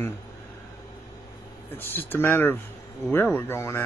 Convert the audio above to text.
It's just a matter of where we're going.